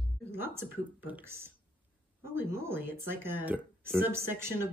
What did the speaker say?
There's lots of poop books. Holy moly, it's like a subsection of